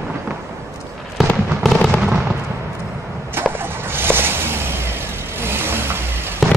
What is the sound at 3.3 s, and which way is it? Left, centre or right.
Vehicle, right.